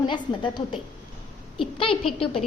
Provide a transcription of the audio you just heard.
होण्यास मदत होते. इतका इफेक्टिव्ह.